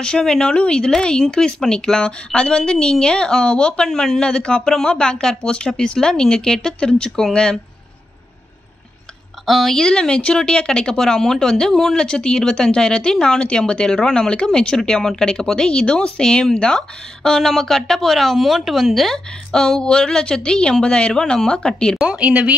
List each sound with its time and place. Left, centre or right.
0.0 s speech: centre
7.1 s speech: centre
9.5 s speech: centre
22.0 s speech: centre